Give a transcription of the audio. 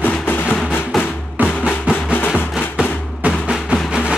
(no speech)